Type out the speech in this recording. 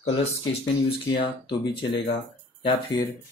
Colour sketch pen use किया तो भी चलेगा, या फिर।